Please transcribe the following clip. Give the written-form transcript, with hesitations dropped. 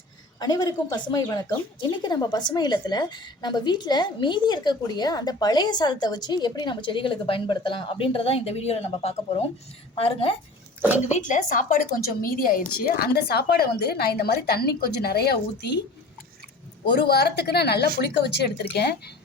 அனைவருக்கும் பசுமை வணக்கம். இன்னைக்கு நம்ம பசுமை இல்லத்தில் நம்ம வீட்டில் மீதி இருக்கக்கூடிய அந்த பழைய சாதத்தை வச்சு எப்படி நம்ம செடிகளுக்கு பயன்படுத்தலாம் அப்படின்றதான் இந்த வீடியோவில் நம்ம பார்க்க போகிறோம். பாருங்க, எங்கள் வீட்டில் சாப்பாடு கொஞ்சம் மீதி ஆயிடுச்சு. அந்த சாப்பாடை வந்து நான் இந்த மாதிரி தண்ணி கொஞ்சம் நிறையா ஊற்றி ஒரு வாரத்துக்கு நான் நல்லா புளிக்க வச்சு எடுத்திருக்கேன்.